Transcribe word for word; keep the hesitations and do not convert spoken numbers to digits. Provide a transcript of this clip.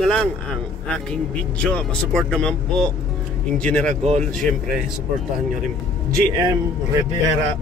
Na lang ang aking video. Pasupport naman po Engineer Agol. Siyempre, supportahan nyo rin G M Rivera.